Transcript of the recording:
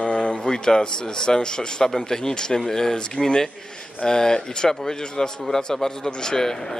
wójta, z całym sztabem technicznym z gminy. I trzeba powiedzieć, że ta współpraca bardzo dobrze się